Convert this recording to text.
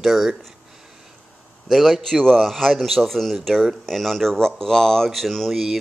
Dirt. They like to hide themselves in the dirt and under logs and leaves.